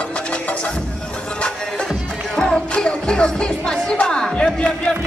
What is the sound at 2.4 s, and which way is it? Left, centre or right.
Music, centre.